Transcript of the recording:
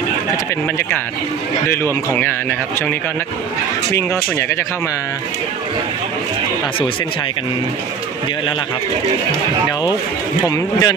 ก็จะเป็นบรรยากาศโดยรวมของงานนะครับ ช่วงนี้ก็นัก วิ่งก็ส่วนใหญ่ก็จะเข้ามา สู่เส้นชัยกัน เยอะแล้วล่ะครับ เดี๋ยวผมเดิน